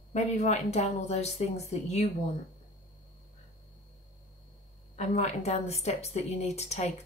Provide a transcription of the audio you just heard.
Maybe writing down all those things that you want and writing down the steps that you need to take